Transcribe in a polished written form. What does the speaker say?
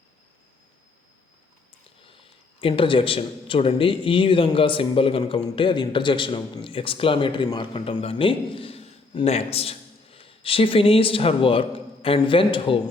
Interjection చూడండి, ఈ విధంగా సింబల్ కనుక ఉంటే అది ఇంటర్జెక్షన్ అవుతుంది, ఎక్స్క్లామేటరీ మార్క్ అంటాం దాన్ని. Next, she finished her work and went home.